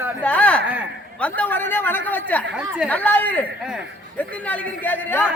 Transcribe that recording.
வந்த உடனே வணக்கம் வச்ச நல்லா இரு. எத்தனை நாளைக்குன்னு கேக்குறியா?